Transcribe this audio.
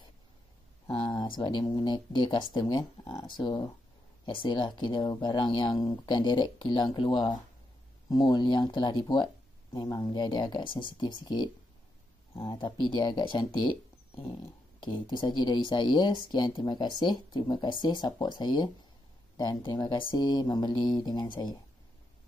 Sebab dia menggunakan dia custom kan. So biasalah kita barang yang bukan direct kilang keluar, mold yang telah dibuat, memang dia ada agak sensitif sikit. Tapi dia agak cantik. Okay, itu saja dari saya. Sekian, terima kasih. Terima kasih support saya dan terima kasih membeli dengan saya.